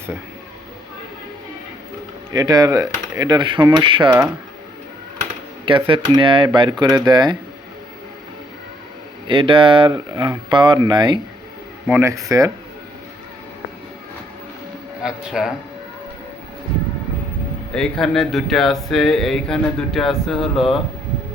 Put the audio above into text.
এটার সমস্যা, ক্যাসেট নেয়, বাইর করে দেয়। এটার পাওয়ার নাই মনেক্সের। আচ্ছা, এইখানে দুটো আছে, এইখানে দুটো আছে হলো।